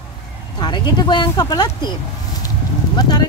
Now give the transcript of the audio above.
තරගෙට ගොයන් කපලත් තියෙනවා. ඔහොම.